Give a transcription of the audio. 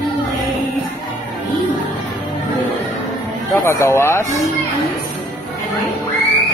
Kakagawas.